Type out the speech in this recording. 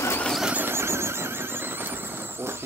(no speech)